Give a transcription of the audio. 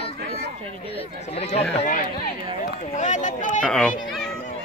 Somebody go up the line. Uh-oh.